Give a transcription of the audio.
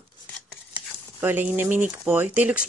Böyle yine minik boy. Deluxe.